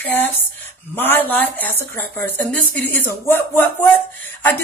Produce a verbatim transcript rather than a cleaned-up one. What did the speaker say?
Crafts, my life as a craft artist. And this video is a what, what, what? I did.